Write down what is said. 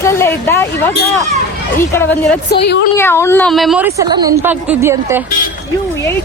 ಅಲ್ಲೇ ಇದ್ದ, ಇವಾಗ ಈ ಕಡೆ ಬಂದಿರೋದು. ಸೊ ಇವನ್ಗೆ ಅವನ ಮೆಮೊರೀಸ್ ಎಲ್ಲ ನೆನಪಾಗ್ತಿದ್ಯಂತೆ.